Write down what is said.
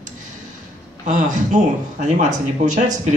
Ну, анимация не получается.